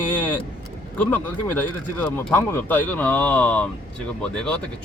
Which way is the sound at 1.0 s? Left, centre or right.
Centre.